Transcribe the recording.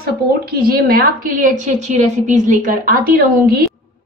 Support कीजिए, मैं आपके लिए अच्छी अच्छी रेसिपीज लेकर आती रहूंगी।